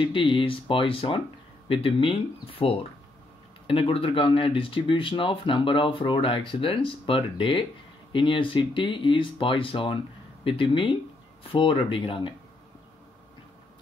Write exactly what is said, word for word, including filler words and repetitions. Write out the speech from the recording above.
City is Poisson with mean four. என்ன கொடுத்துருக்காங்க? Distribution of number of road accidents per day in a city is Poisson with mean four அப்படிங்கிறாங்க.